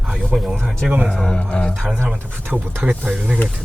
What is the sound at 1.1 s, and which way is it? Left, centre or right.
Speech, centre.